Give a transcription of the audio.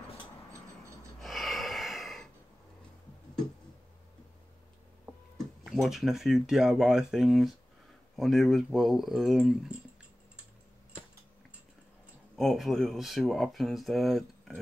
Watching a few DIY things on here as well. Hopefully we'll see what happens there.